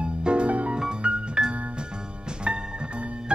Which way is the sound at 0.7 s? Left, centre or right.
Right.